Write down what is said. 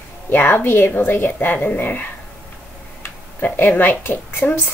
Yeah, I'll be able to get that in there. But it might take some